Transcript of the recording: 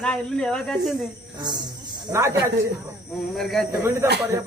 నా ఇల్లు ఎవరికి వచ్చింది? నాకే వచ్చింది. మరి. వెండి తప్ప.